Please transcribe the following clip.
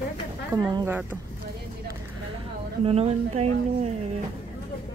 Como un gato. 1.99.